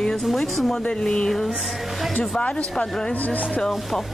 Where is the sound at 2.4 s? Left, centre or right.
Left.